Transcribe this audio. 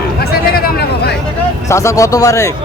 চাচা কত বারে?